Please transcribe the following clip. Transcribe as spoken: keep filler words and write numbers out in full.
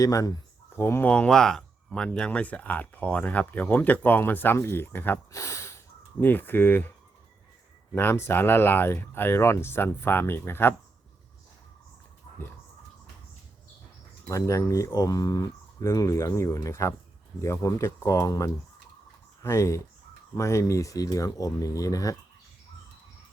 มันผมมองว่ามันยังไม่สะอาดพอนะครับ เดี๋ยวผมจะกรองมันซ้ำอีกนะครับ นี่คือ น้ำสารละลายไอรอนซัลฟามิกนะครับ เนี่ย มันยังมีอมเหลืองๆอยู่นะครับ เดี๋ยวผมจะกรองมัน ให้ไม่ให้มีสีเหลืองอมอย่างนี้นะฮะ